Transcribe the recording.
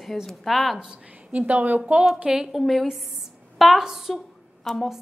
Resultados, então eu coloquei o meu espaço amostral.